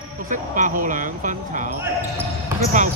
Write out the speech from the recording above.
綠色8號2分炒，綠色8號。